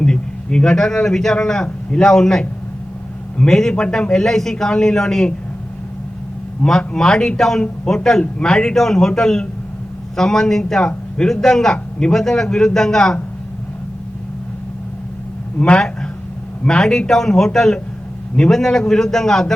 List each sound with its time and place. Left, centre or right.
0.0 s a man's voice: centre
6.6 s a man's voice: centre
15.5 s a man's voice: left